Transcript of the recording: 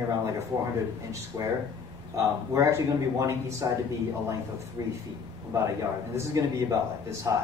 Around like a 400-inch square. We're actually going to be wanting each side to be a length of 3 feet, about a yard. And this is going to be about like this high.